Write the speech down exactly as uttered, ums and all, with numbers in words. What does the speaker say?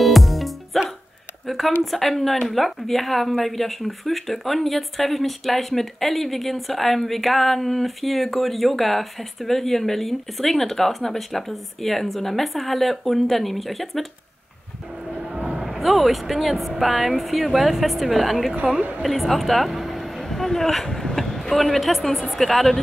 So, willkommen zu einem neuen Vlog. Wir haben mal wieder schon gefrühstückt und jetzt treffe ich mich gleich mit Ellie. Wir gehen zu einem veganen Feel Good Yoga Festival hier in Berlin. Es regnet draußen, aber ich glaube, das ist eher in so einer Messehalle und da nehme ich euch jetzt mit. So, ich bin jetzt beim Feel Well Festival angekommen. Ellie ist auch da. Hallo. Und wir testen uns jetzt gerade.